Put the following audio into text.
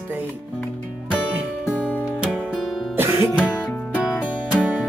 State.